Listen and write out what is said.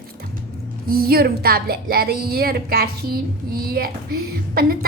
Yiyorum tabletleri, yiyorum karşıyım, yiyorum. Bana.